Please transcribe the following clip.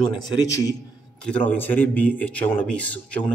In Serie C, ti ritrovi in Serie B e c'è un abisso, c'è un